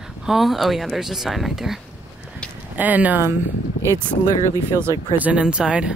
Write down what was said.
Hall. Oh yeah, there's a sign right there. And it's literally feels like prison inside.